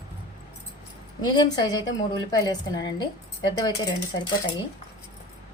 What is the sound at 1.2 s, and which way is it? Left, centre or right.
A woman's voice, centre.